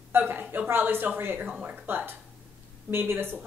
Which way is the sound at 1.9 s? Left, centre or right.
Right.